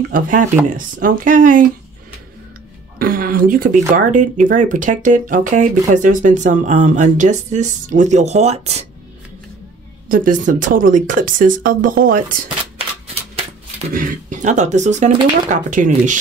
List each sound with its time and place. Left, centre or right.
0.1 s speech: right
3.0 s speech: right
10.0 s speech: right